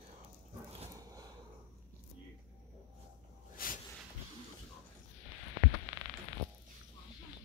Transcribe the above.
你什么时候知道的？